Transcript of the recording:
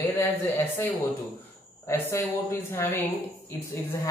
Whereas SiO2 is having it's